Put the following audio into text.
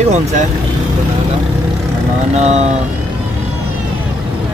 कौन सा है? बनाना। बनाना।